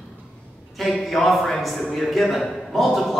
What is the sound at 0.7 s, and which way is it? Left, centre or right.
Speech, centre.